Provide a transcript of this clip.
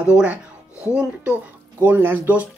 Junto con las dos.